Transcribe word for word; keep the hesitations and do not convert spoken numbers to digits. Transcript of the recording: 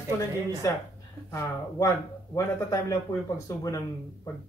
Po ng ginisa. Ah, one, one at a time lang po yung pagsubo ng pag.